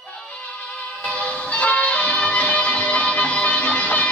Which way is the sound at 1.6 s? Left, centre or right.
Left.